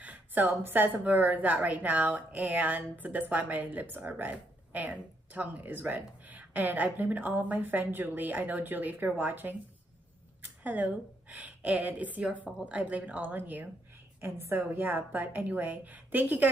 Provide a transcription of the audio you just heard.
So I'm obsessed over that right now, and so that's why my lips are red and tongue is red. And I blame it all on my friend Julie. I know, Julie, if you're watching, hello. And it's your fault. I blame it all on you. And so yeah, but anyway, thank you guys.